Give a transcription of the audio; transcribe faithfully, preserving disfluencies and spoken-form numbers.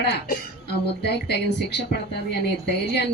ఆ ముద్దాయికి తగిన శిక్ష పడుతుంది అనే ధైర్యాన్ని.